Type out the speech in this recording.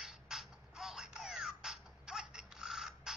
Pull it. Twist it.